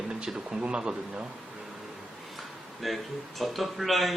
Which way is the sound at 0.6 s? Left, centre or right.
Centre.